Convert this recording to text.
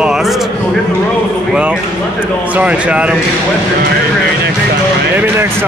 Lost. Well, sorry, Chatham. Maybe next time, right? Maybe next time.